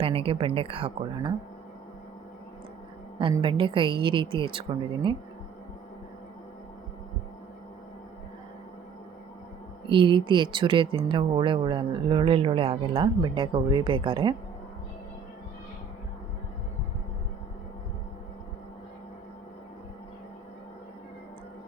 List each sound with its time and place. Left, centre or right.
0.0 s speech: centre
3.2 s speech: centre
9.9 s speech: centre